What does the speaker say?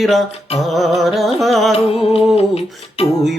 ஆராரோ.